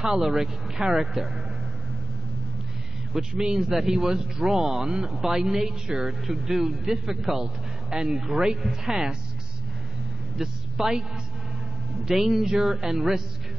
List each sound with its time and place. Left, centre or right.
0.0 s a man's voice: centre
3.1 s a man's voice: centre
7.9 s a man's voice: centre
10.3 s a man's voice: centre